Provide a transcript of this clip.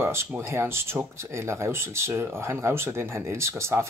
Mod Herrens tugt eller revselse, og han revser den, han elsker, straffer.